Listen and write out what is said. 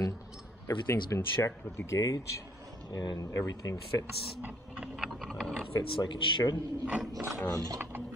Everything's been checked with the gauge and everything fits like it should.